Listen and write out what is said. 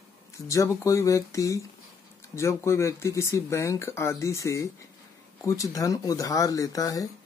जब कोई व्यक्ति किसी बैंक आदि से कुछ धन उधार लेता है।